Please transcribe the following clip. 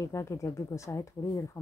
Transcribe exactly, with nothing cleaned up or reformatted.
कि जब भी गुस्सा आए, थोड़ी देर।